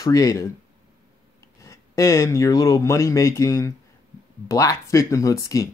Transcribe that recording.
Created in your little money-making black victimhood scheme.